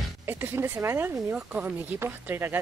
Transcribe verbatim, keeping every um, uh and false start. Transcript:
Este fin de semana vinimos con mi equipo Trail.